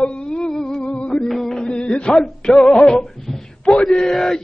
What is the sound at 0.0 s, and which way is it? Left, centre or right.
Music, centre.